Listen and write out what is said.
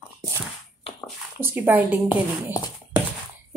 उसकी बाइंडिंग के लिए।